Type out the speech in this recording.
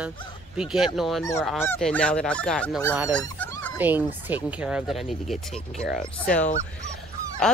Be getting on more often now that I've gotten a lot of things taken care of that I need to get taken care of. So.